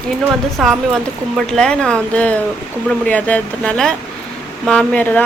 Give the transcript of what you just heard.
இன்னும் வந்து சாமி வந்து கும்பிடல, நான் வந்து கும்பிட முடியாது, அதனால மாமியார் தான்.